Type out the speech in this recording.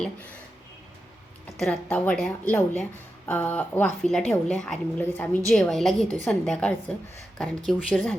तर आत्ता वड्या लावल्या, वाफीला ठेवल्या आणि मग लगेच आम्ही जेवायला घेतो संध्याकाळचं, कारण की उशीर झाला.